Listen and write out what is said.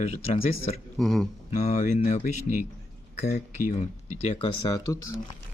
Транзистор, но він необычный KQ. Якось, а тут.